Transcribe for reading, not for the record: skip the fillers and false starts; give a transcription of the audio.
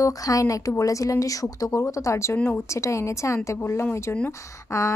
খায় না, একটু বলেছিলাম যে শুক্তো করবো, তো তার জন্য উচ্ছেটা এনেছে, আনতে বললাম ওই জন্য। আর।